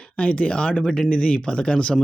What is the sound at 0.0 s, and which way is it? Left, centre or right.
Speech, left.